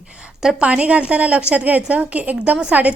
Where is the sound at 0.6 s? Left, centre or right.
Right.